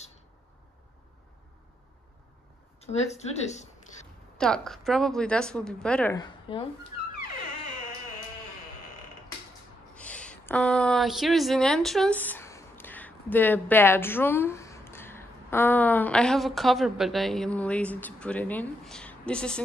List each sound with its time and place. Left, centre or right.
2.8 s speech: left
4.4 s a woman's voice: centre
6.1 s a woman's voice: centre
9.9 s speech: centre